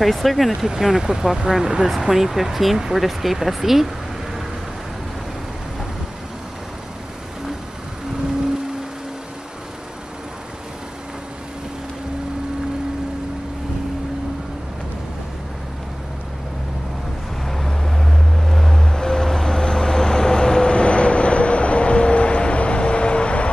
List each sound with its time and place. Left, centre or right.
0.0 s speech: centre
17.5 s vehicle: centre; by 23.5 s left